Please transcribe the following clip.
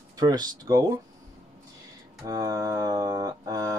First goal.